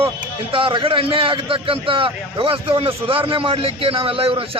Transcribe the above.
ಇಂಥ ರಗಡ ಅನ್ಯಾಯ ಆಗತಕ್ಕಂಥ ವ್ಯವಸ್ಥೆಯನ್ನು ಸುಧಾರಣೆ ಮಾಡಲಿಕ್ಕೆ ನಾವೆಲ್ಲ ಇವ್ರನ್ನ.